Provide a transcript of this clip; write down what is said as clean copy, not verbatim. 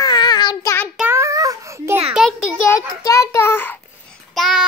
No.